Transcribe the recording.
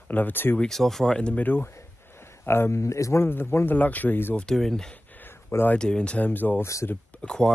Another 2 weeks off right in the middle. It's one of the luxuries of doing what I do in terms of sort of acquiring.